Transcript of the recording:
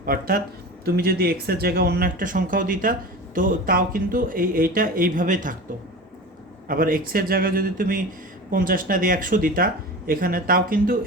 অর্থাৎ তুমি যদি এক্সের জায়গায় অন্য একটা সংখ্যাও দিতা, তো তাও কিন্তু এইটা এইভাবে থাকতো। আবার এক্সের জায়গায় যদি তুমি 50 না দিয়ে 100 দিতা এখানে, তাও কিন্তু।